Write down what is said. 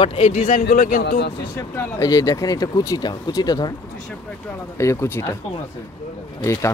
But এই ডিজাইনগুলো কিন্তু এই যে দেখেন, এটা কুচিটা, কুচিটা ধরেন, এই যে কুচিটা, এই।